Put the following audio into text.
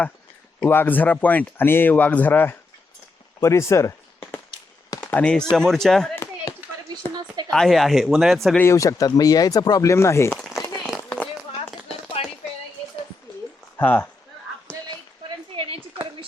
वाघझरा point आणि वाघझरा परिसर आणि समोरच्या पर्यंत यायची परमिशन असते का? आहे आहे, उन्हाळ्यात सगळे येऊ शकतात, मग यायचा प्रॉब्लेम नाही. नाही, म्हणजे वाघ जर पाणी प्यायला येत असतील तर आपल्याला इथपर्यंत येण्याची परमिशन.